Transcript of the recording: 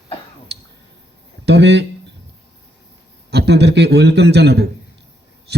তবে আপনাদেরকে welcome জানাবো।